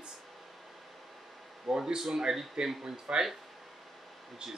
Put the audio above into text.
But on this one I did 10.5, which is